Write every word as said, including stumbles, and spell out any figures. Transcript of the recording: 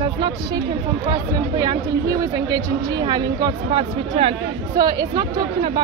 Does not shake him from fasting and prayer until he was engaged in jihad in God's path's return. So it's not talking about.